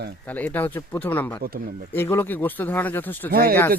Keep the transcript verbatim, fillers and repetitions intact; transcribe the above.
তাহলে এটা হচ্ছে প্রথম নাম্বার। প্রথম নম্বর। এগুলো কি গোস্ত ধরানোর যথেষ্ট জায়গা হ্যাঁ, এটা। আছে?